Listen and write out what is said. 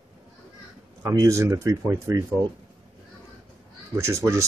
I'm using the 3.3 volt, which is what you're